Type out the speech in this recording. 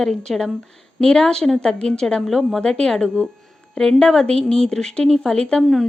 అంగీకరించడం నిరాశను తగ్గించడంలో మొదటి అడుగు. రెండవది, నీ దృష్టిని ఫలితం నుండి.